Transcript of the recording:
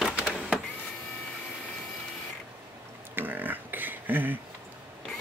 Okay.